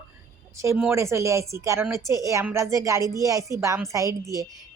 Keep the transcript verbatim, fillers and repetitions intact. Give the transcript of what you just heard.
সেই মোড়ে চলে আইছি, কারণ হচ্ছে এ আমরা যে গাড়ি দিয়ে আইছি বাম সাইড দিয়ে।